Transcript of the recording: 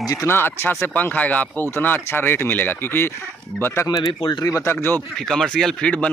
जितना अच्छा से पंख आएगा आपको उतना अच्छा रेट मिलेगा, क्योंकि बतख में भी पोल्ट्री बतख जो कमर्शियल फीड